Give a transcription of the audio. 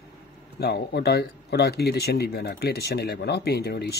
နောက် Alt key လေးတစ်ချက်နှိပ်ပြီးတော့ click တစ်ချက်နှိပ်လိုက်ပေါ့နော်။ပြီးရင်ကျွန်တော်ဒီ